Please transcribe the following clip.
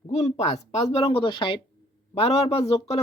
গুণ 5, 5 12 কত? 60। 12 আর 5 যোগ করলে।